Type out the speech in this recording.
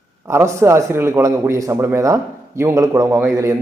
அரசு ஆசிரியர்களுக்கு வழங்கக்கூடிய சம்பளமே தான் இவங்களுக்கு வழங்குவாங்க. இதில் எந்த